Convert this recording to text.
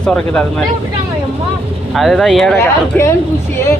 சுரக்குது அது மாதிரி. அதுதான் ஏடை கட்டுறது. தேன் பூசி.